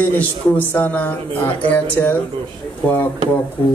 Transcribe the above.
Nishukuru sana Airtel kwa.